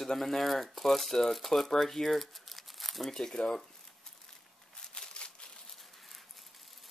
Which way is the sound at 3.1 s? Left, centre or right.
Centre.